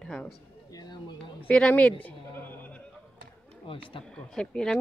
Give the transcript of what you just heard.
House. Yan ang Pyramid. Oh, stop ko. Sa pyramid.